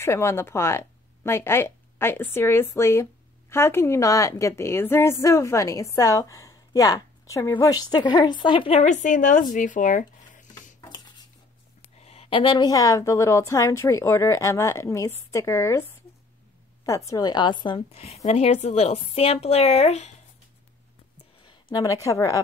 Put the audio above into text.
Trim on the pot. Like, I seriously, how can you not get these? They're so funny. So, yeah, trim your bush stickers. I've never seen those before. And then we have the little time to reorder Emma and me stickers. That's really awesome. And then here's the little sampler. And I'm going to cover up